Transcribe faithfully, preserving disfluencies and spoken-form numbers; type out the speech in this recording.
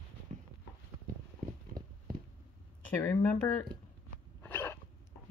Okay, remember,